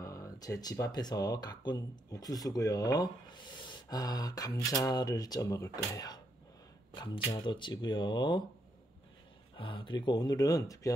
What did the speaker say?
제 집 앞에서 가꾼 옥수수고요. 감자를 쪄 먹을 거예요. 감자도 찌고요. 그리고 오늘은 특별.